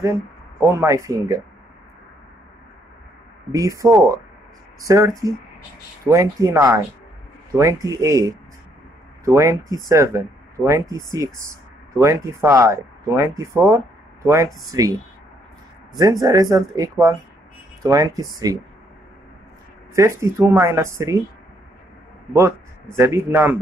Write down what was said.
On my finger. Before 30, 29, 28, 27, 26, 25, 24, 23. Then the result equal 23. 52 minus 3, put the big number.